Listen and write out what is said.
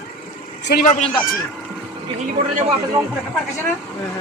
শনিবার পর্যন্ত আছি। হিলি বর্ডারে যাবো, আপনাদের রংপুর একটা পার্ক আছে না?